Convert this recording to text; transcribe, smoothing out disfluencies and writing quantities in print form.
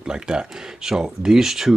like that. So these two